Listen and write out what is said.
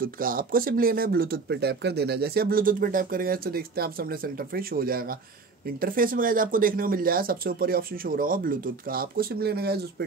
का। आपको सिर्फ लेना है, ब्लूटूथ पे टैप कर देना है। जैसे आप ब्लूटूथ पे टैप करेंगे तो देखते हैं आप सामने से इंटरफेस हो जाएगा। इंटरफेस में गाइस आपको देखने को मिल जाएगा सबसे ऊपर ही ऑप्शन शो हो रहा होगा ब्लूटूथ का। आपको सिर्फ लेना है उस पर।